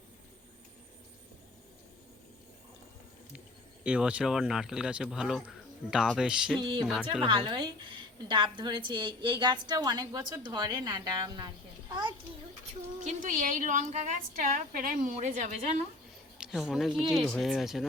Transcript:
এবছর আবার নারকেল গাছে ভালো ডাব এসছে। এবছর নারকেল ভালোই ডাব ধরেছে। এই গাছটাও অনেক বছর ধরে না ডাব নারকেল, কিন্তু এই লঙ্কা গাছটা প্রায় মরে যাবে জানো। হ্যাঁ, অনেক দিন হয়ে গেছে না।